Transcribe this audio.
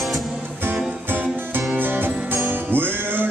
Well,